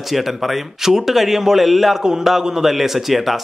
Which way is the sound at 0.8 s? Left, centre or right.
Centre.